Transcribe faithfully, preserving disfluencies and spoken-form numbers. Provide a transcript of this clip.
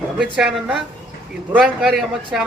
ಅಮಿತ್ ಶಾನನ್ನ, ಈ ದುರಹಂಕಾರಿ ಅಮಿತ್ ಶಾ.